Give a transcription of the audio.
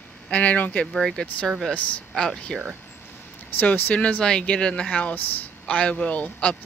And I don't get very good service out here. So as soon as I get in the house, I will upload.